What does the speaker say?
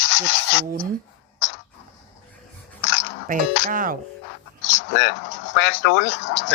70 89 เนี่ย 80